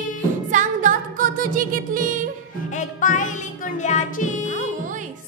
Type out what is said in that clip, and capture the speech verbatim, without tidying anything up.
सांग दोत गो तुजी कितली? एक पायली कुंड्याची. आवय.